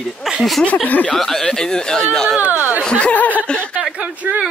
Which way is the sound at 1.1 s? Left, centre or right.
Centre.